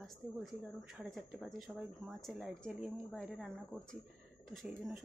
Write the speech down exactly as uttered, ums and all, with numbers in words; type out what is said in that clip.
আসতে বলছি, কারণ সাড়ে চারটে বাজে, সবাই ঘুমাচ্ছে, লাইট জ্বালিয়ে আমি বাইরে রান্না করছি, তো সেই জন্য।